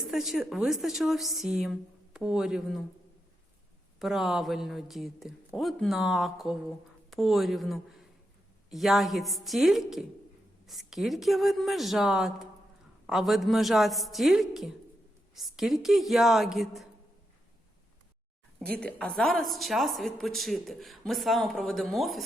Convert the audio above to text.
Вистачило всім порівну. Правильно, діти, однаково, порівну. Ягід стільки, скільки ведмежат, а ведмежат стільки, скільки ягід. Діти, а зараз час відпочити. Ми з вами проведемо.